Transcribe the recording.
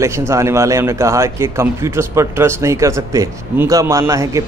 Election आने वाले हैं। उन्होंने कहा कि कंप्यूटर्स पर ट्रस्ट नहीं कर सकते। उनका मानना है कि।